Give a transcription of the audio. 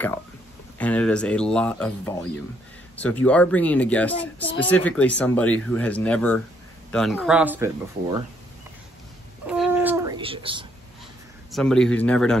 And it is a lot of volume. So if you are bringing a guest, specifically somebody who has never done CrossFit before, goodness gracious, somebody who's never done